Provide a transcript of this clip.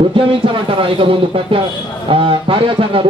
ఉద్యమించమంటారా? ఇక ముందు కార్యాచరణ.